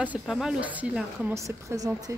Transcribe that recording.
C'est pas mal aussi là, comment c'est présenté.